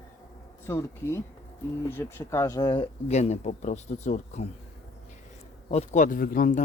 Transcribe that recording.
Córki i że przekażę geny po prostu córkom. Odkład wygląda.